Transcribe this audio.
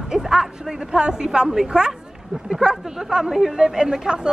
It's actually the Percy family crest, the crest of the family who live in the castle.